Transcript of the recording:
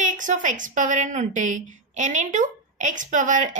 X of x power n ఉంటే n into x power.